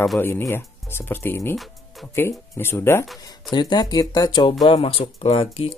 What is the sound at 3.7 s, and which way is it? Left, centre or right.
Speech, left.